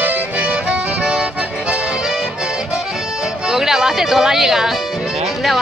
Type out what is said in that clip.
Vos grabaste toda la llegada.